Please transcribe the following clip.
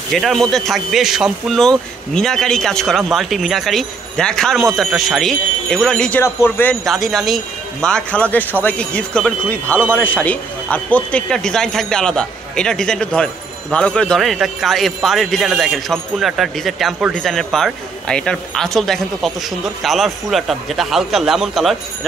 যেটার মধ্যে থাকবে সম্পূর্ণ মিনাকারি কাজ করা, মাল্টি মিনাকারি, দেখার মতো একটা শাড়ি। এগুলো নিজেরা পরবেন, দাদি নানি মা খালাদের সবাইকে গিফট করবেন, খুবই ভালো মানের শাড়ি। আর প্রত্যেকটা ডিজাইন থাকবে আলাদা। এটা ডিজাইনটা ধরেন, ভালো করে ধরেন, এটা পাড়ের ডিজাইনটা দেখেন, সম্পূর্ণ একটা ডিজাইন, টেম্পল ডিজাইনের পাড়। আর এটার আঁচল দেখেন তো কত সুন্দর কালারফুল একটা, যেটা হালকা লেমন কালার। এটা।